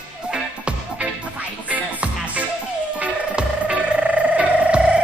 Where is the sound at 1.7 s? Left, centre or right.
Right.